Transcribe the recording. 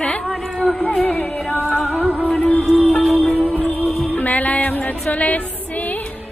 মেলায় আমরা চলে এসেছি।